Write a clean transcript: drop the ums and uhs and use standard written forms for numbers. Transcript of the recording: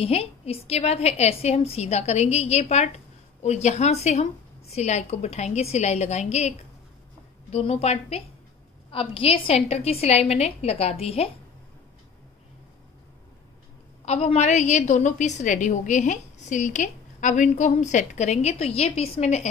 है। इसके बाद है ऐसे हम सीधा करेंगे ये पार्ट और यहाँ से हम सिलाई को बिठाएंगे, सिलाई लगाएंगे एक दोनों पार्ट पे। अब ये सेंटर की सिलाई मैंने लगा दी है। अब हमारे ये दोनों पीस रेडी हो गए हैं सिल के। अब इनको हम सेट करेंगे। तो ये पीस मैंने